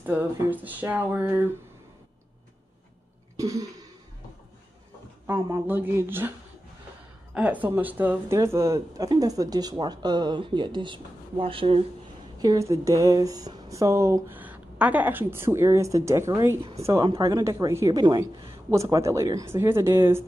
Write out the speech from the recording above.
Stuff. Here's the shower. All my luggage. I had so much stuff. There's a, I think that's a dishwasher. Yeah, dishwasher. Here's the desk. So I got actually two areas to decorate. So I'm probably gonna decorate here. But anyway, we'll talk about that later. So here's the desk.